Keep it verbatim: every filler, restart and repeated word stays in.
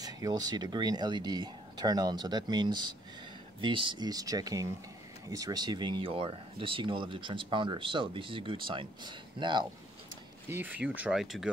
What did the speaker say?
You'll see the green L E D turn on. So that means this is checking, it's receiving your the signal of the transponder. So this is a good sign. Now, if you try to go